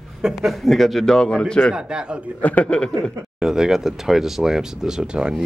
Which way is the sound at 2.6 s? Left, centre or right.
Centre.